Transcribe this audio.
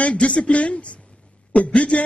Disciplined, obedient.